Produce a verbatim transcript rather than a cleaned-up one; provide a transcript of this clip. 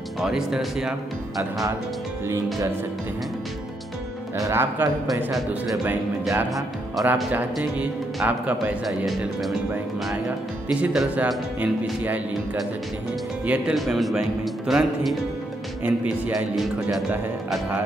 और इस तरह से आप आधार लिंक कर सकते हैं। अगर आपका भी पैसा दूसरे बैंक में जा रहा और आप चाहते हैं कि आपका पैसा Airtel payment bank में आएगा, तो इसी तरह से आप N P C I link कर सकते हैं। Airtel payment bank में तुरंत ही N P C I link हो जाता है आधार।